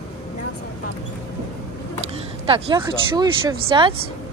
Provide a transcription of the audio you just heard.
Так, я хочу еще взять.